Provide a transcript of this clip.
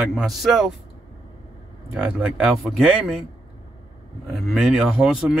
Like myself, guys like Alpha Gaming, and many, a host of